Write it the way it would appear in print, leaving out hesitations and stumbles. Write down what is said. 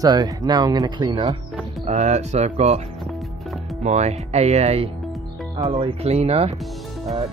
So now I'm going to clean her. So I've got my AA alloy cleaner.